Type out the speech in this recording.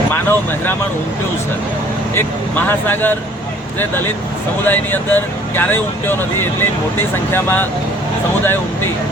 માનવ મહેરામણ ઉમટ્યું છે. એક મહાસાગર જે દલિત સમુદાયની અંદર ક્યારેય ઉમટ્યો નથી, એટલી મોટી સંખ્યામાં સમુદાય ઉમટી.